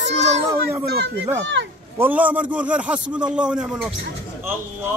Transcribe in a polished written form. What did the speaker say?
حسبنا الله ونعم الوكيل. لا والله ما نقول غير حسبنا الله ونعم الوكيل. الله.